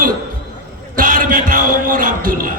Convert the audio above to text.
তার বেটা ওমর আব্দুল্লাহ।